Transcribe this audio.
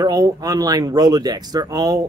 They're all online Rolodex. They're all